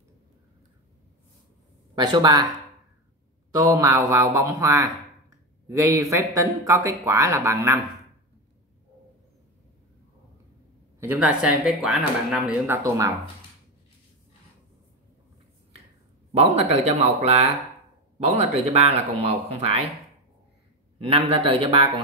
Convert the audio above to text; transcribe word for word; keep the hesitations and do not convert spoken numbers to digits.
Bài số ba, tô màu vào bông hoa, ghi phép tính có kết quả là bằng năm. Thì chúng ta xem kết quả là bằng năm thì chúng ta tô màu. bốn ta trừ cho một là bốn, ta trừ cho ba là còn một, không phải. năm ta trừ cho ba còn.